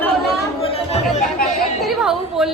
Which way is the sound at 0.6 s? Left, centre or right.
Centre.